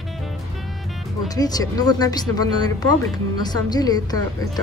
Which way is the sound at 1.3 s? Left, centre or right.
Centre.